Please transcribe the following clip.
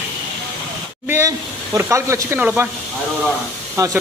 தம்பி, ஒரு 1/4 kilo chicken எவ்வளோப்பா? 60 ரூபா. ஆ சரி.